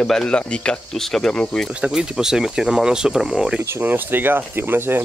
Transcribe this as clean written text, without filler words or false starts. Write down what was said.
Bella di cactus che abbiamo qui. Questa qui tipo se metti una mano sopra muori. Qui ci sono i nostri gatti come sempre.